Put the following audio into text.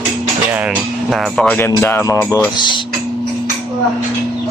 Yan, napakaganda mga boss.